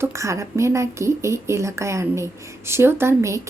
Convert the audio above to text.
খারাপ মেয়ে নাকি এই এলাকায় আর নেই। সেও তার মেয়েকে।